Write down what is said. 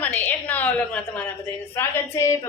અને એક નવા વ્લોગમાં તમારા બધાનું સ્વાગત છે.